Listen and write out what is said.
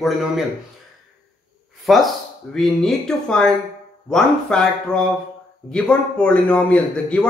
Polynomial. First, we need to find one factor of given polynomial. The given